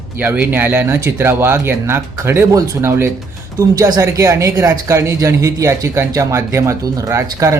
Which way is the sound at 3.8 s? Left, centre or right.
Right.